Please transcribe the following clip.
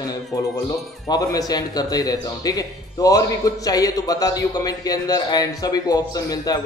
Channel follow कर लो, वहाँ पर मैं सेंड करता ही रहता हूँ, ठीक है। तो और भी कुछ चाहिए तो बता दियो कमेंट के अंदर, एंड सभी को ऑप्शन मिलता है।